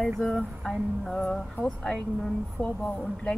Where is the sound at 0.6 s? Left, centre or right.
Centre.